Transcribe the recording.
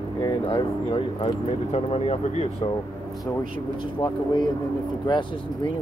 And I've made a ton of money off of you. So we should just walk away, and then if the grass isn't greener,